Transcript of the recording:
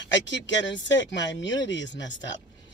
I keep getting sick. My immunity is messed up.